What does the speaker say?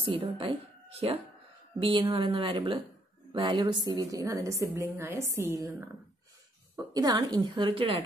C dot I. Here b എന്ന് പറയുന്ന variable value receive ചെയ്യുന്നത് അതിന്റെ സിബ്ലിംഗ് ആയ സിയിൽ നിന്നാണ്. അപ്പോൾ ഇതാണ് ഇൻഹെറിറ്റഡ് ആയിട്ടുള്ള.